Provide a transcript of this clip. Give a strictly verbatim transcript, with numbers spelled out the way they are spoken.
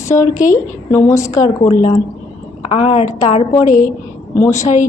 ঈশ্বরকেই নমস্কার করলাম। আর তারপরে মশারি।